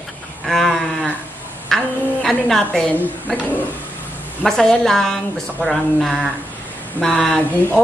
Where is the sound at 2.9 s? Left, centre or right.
Left.